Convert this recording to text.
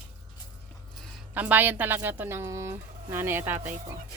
Tambayan talaga to ng nanay at tatay ko.